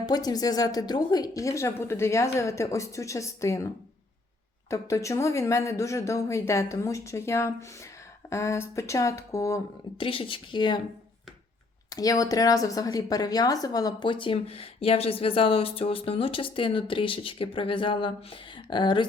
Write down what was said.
Потім зв'язати другий і вже буду дов'язувати ось цю частину. Тобто, чому він в мене дуже довго йде? Тому що я спочатку трішечки, я його три рази взагалі перев'язувала, потім я вже зв'язала ось цю основну частину, трішечки пров'язала.